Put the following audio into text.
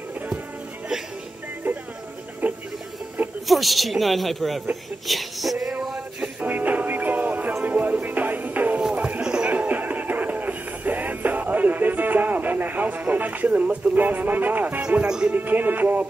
First cheat 9 hyper ever. Yes. Other there's a time on the houseboat, chillin' must have lost my mind when I did the cannonball.